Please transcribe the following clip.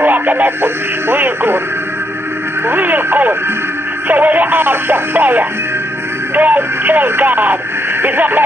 Walk on my foot real good. Real good. So when you ask for prayer, don't tell God. It's not my